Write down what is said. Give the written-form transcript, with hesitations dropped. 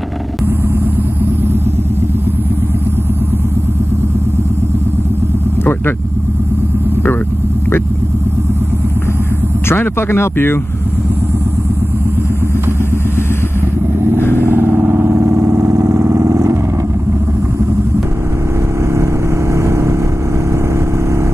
Oh, wait, wait, wait, wait, wait. Trying to fucking help you.